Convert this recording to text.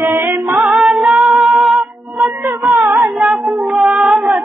माला मतवाला हुआ।